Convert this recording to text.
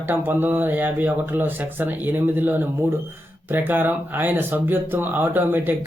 చట్టం 1951లో సెక్షన్ 8లోని 3 ప్రకారం ఆయన సభ్యత్వం ఆటోమేటిక్.